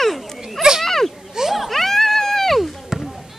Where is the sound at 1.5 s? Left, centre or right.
Centre.